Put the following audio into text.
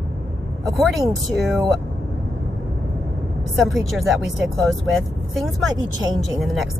According to some preachers that we stay close with, things might be changing in the next